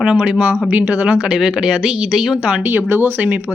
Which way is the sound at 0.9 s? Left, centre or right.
Right.